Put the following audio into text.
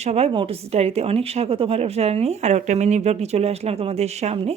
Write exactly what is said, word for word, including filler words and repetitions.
সবাই মোটরস ডায়েরিতে অনেক স্বাগত, ভালোবাসা জানিয়ে আর একটা মিনি ব্লগ নিয়ে চলে আসলাম তোমাদের সামনে।